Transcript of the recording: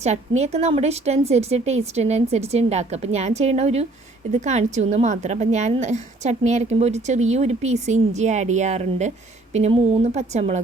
ചട്നിയൊക്കെ നമ്മുടെ ഇഷ്ടം അനുസരിച്ച് ടേസ്റ്റിനനുസരിച്ച് ഉണ്ടാക്കുക. അപ്പം ഞാൻ ചെയ്യണ ഒരു ഇത് കാണിച്ചു എന്ന് മാത്രം. അപ്പം ഞാൻ ചട്നി അരയ്ക്കുമ്പോൾ ഒരു ചെറിയൊരു പീസ് ഇഞ്ചി ആഡ് ചെയ്യാറുണ്ട്. പിന്നെ 3 പച്ചമുളക്.